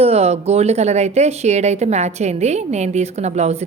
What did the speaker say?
Gold colour అయితే shade అయితే match అయింది నేను తీసుకున్న బ్లౌజ్.